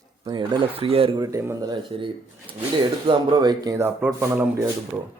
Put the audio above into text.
இப்போ இடையில ஃப்ரீயாக இருக்கிற டைம் இருந்தாலும் சரி வீடியோ எடுத்து தான் ப்ரோ வைக்கேன். இதை அப்லோட் பண்ணலாம் முடியாது ப்ரோ.